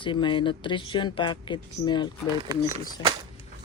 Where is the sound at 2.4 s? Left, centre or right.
Centre.